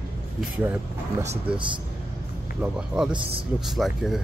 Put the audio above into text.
If you're a Mercedes lover. Oh, this looks like a